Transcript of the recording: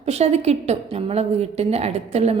പക്ഷെ അത് കിട്ടും. നമ്മളെ വീട്ടിന്റെ അടുത്തുള്ള.